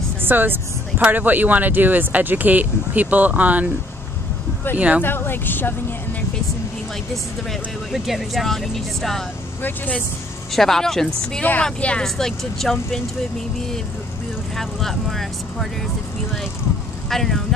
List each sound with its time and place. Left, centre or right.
0.2 s speech: right
4.7 s speech: right
5.0 s speech: left
7.9 s speech: centre
9.6 s speech: left
10.5 s speech: centre
11.6 s speech: centre
12.0 s speech: centre
14.6 s speech: centre
17.1 s speech: centre